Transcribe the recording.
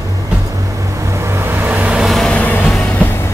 (no speech)